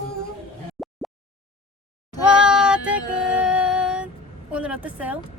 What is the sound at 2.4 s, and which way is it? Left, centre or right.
Music, centre.